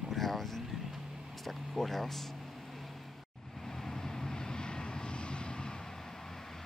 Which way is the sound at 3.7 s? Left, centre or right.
Centre.